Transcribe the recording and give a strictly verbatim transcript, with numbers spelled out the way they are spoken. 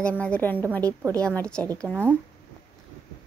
அதே மாதிரி ரெண்டு மடி பொடியாக மடித்து அடிக்கணும்.